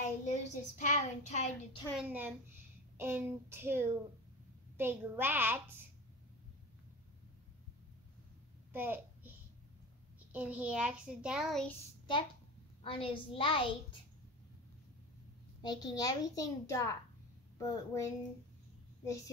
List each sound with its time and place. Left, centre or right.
0.0 s speech: left
2.0 s speech: centre
8.7 s a child's voice: centre
10.3 s a child's voice: centre
12.8 s a woman's voice: left
15.6 s a child's voice: centre